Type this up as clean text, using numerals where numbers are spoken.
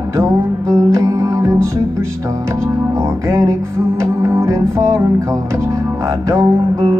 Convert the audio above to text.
Don't believe in superstars, organic food and foreign cars. I don't believe.